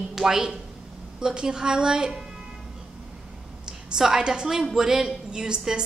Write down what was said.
White looking highlight. So I definitely wouldn't use this.